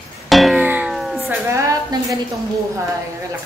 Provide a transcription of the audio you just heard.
Ang sarap ng ganitong buhay. Relax.